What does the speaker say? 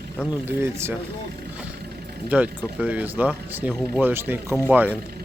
А ну дивіться. Дядько привіз, да? Снігоуборочний комбайн.